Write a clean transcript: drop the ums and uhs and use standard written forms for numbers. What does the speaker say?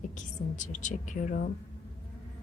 2 zincir çekiyorum.